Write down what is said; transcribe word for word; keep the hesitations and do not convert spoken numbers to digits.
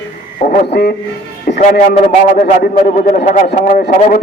উপস্থিত ইসলামী আন্দোলন বাংলাদেশ আদিতমারী উপজেলা শাখার সংগ্রামী সভাপতি।